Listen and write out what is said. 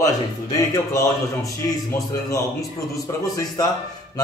Olá gente, tudo bem? Aqui é o Cláudio, Lojão X, mostrando alguns produtos para vocês, tá?